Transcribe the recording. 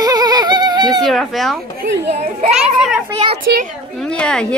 You see Raphael? Yes. I see Raphael too. Yeah, here.